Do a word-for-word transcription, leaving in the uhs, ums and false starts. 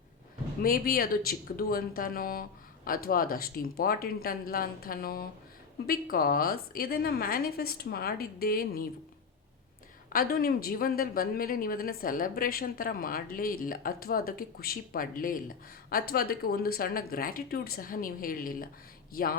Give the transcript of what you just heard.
May be ಅದು ಚಿಕ್ಕದು ಅಂತನೋ ಅಥವಾ ಅದಷ್ಟು ಇಂಪಾರ್ಟೆಂಟ್ ಅಲ್ಲ ಅಂತನೋ, because ಇದನ್ನು ಮ್ಯಾನಿಫೆಸ್ಟ್ ಮಾಡಿದ್ದೇ ನೀವು. ಅದು ನಿಮ್ಮ ಜೀವನದಲ್ಲಿ ಬಂದಮೇಲೆ ನೀವು ಅದನ್ನು ಸೆಲೆಬ್ರೇಷನ್ ಥರ ಮಾಡಲೇ ಇಲ್ಲ, ಅಥವಾ ಅದಕ್ಕೆ ಖುಷಿ ಪಡಲೇ ಇಲ್ಲ, ಅಥವಾ ಅದಕ್ಕೆ ಒಂದು ಸಣ್ಣ ಗ್ರ್ಯಾಟಿಟ್ಯೂಡ್ ಸಹ ನೀವು ಹೇಳಲಿಲ್ಲ. ಯಾವ.